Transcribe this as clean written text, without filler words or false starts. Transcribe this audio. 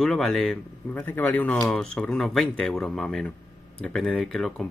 Vale, me parece que valía sobre unos 20 euros más o menos. Depende de que lo